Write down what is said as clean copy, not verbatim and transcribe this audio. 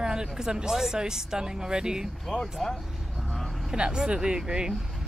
Around it because I'm just so stunning already. Can absolutely agree.